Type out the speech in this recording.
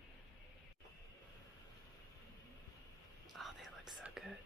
Oh, they look so good.